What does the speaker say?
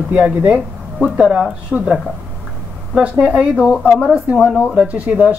ಕೃತಿಯಾಗಿದೆ? ಉತ್ತರ ಶೂದ್ರಕ. ಪ್ರಶ್ನೆ 5, ಅಮರಸಿಂಹನು ರಚಿಸಿದ